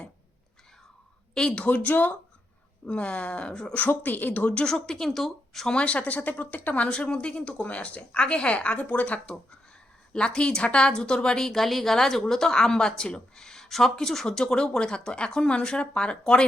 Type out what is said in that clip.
এই ধৈর্য শক্তি, এই ধৈর্য শক্তি কিন্তু সময়ের সাথে সাথে প্রত্যেকটা মানুষের মধ্যেই কিন্তু কমে আসছে। আগে, হ্যাঁ, আগে পড়ে থাকতো, লাথি ঝাঁটা জুতোর বাড়ি গালি গালাজ ওগুলো তো আম বাদ ছিল, সব কিছু সহ্য করেও পড়ে থাকতো। এখন মানুষেরা করে।